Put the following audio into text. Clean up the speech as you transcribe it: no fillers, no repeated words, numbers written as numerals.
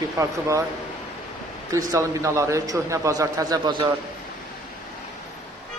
Parkı var. Kristalın binaları, köhnə bazar, təzə bazar.